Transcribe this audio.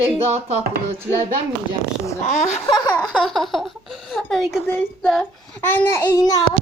Daha tatlı. Çileği ben mi yiyeceğim şimdi? Arkadaşlar. Anne elini al.